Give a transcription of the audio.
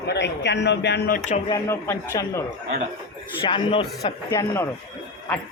91, 92, 94, 95 रुपये, 96, 97 रुपये.